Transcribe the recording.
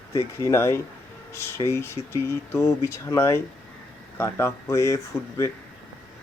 ঘৃণায়, সেই স্মৃতি তো বিছানায় কাঁটা হয়ে ফুটবে।